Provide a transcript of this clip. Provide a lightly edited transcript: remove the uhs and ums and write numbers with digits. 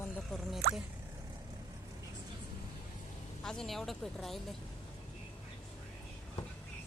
बंद करून येते. अजून एवढं पीठ राहिले.